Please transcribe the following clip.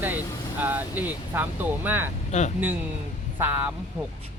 ได้เลขสามตัวมา เออ 136